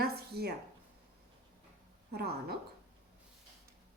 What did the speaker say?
Нас є ранок.